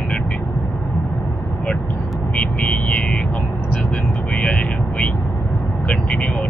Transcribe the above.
Day, but mainly ये हम जिस दिन दुबई आए हैं वही कंटिन्यू हो।